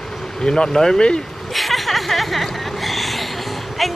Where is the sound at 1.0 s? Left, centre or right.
Left.